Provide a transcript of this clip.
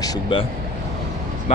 Lássuk be.